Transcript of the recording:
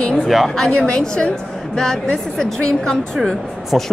Yeah. And you mentioned that this is a dream come true. For sure.